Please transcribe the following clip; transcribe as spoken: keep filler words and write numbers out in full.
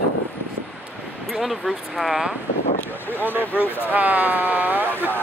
We on the rooftop. We on the rooftop.